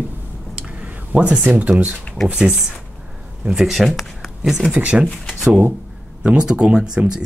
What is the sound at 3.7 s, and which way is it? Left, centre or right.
Speech, centre.